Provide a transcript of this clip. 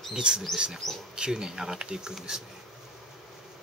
率でですね、こう9年上がっていくんですね。